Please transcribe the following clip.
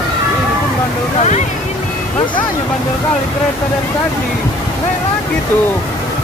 Ini pun bandel kali. Makanya bandel kali kereta dari tadi. Naik lagi tuh.